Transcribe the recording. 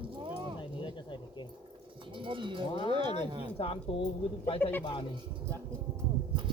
ใส่นี้แล้วจะใส่ไปเก่ง มันพอดีเลย ว้าย คิงสามตัวคือไปใส่บานนี่